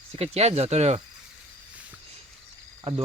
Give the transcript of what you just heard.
કે ક્યાં જતો રહ્યો? આ.